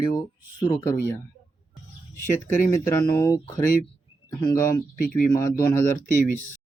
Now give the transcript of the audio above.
Video सुरू करूया. शेतकरी मित्रांनो, खरीप हंगाम पीक विमा 2023.